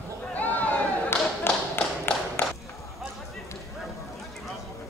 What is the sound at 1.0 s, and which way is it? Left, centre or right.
Tap, left.